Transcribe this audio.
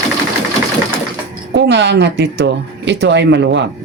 Kung aangat ito, ito ay maluwag.